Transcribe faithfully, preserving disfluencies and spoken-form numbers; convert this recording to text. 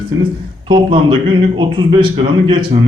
Toplamda günlük otuz beş gramı geçmemeli.